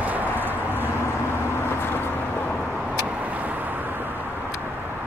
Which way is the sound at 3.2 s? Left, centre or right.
Right.